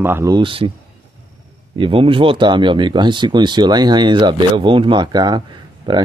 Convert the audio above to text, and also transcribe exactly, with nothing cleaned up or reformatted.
Marluce. E vamos voltar, meu amigo. A gente se conheceu lá em Rainha Isabel. Vamos marcar para